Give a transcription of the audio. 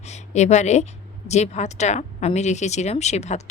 এবারে যে ভাতটা আমি রেখেছিলাম সেই ভাতটা।